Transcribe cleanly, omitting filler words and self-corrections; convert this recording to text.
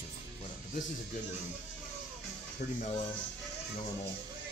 But this is a good room. Pretty mellow, normal.